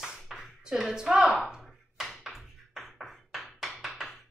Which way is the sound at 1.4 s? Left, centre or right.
Centre.